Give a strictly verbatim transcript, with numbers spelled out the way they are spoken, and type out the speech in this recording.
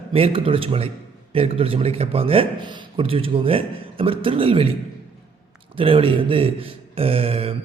மேற்கு தொடர்ச்சி மலை, மேற்கு தொடர்ச்சி மலை கேட்பாங்க, குறித்து வச்சுக்கோங்க. அது மாதிரி திருநெல்வேலி, திருநெல்வேலி வந்து.